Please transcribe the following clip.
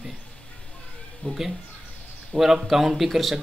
पे। ओके, और आप काउंट भी कर सकते।